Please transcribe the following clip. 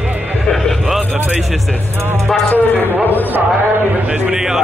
Wat een feestje is dit. Deze meneer.